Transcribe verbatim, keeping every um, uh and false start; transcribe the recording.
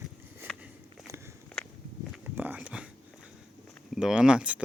Так, дванадцята.